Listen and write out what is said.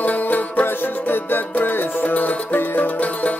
precious did that grace appear.